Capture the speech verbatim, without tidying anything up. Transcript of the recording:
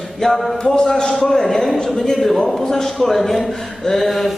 Ja poza szkoleniem, żeby nie było, poza szkoleniem e,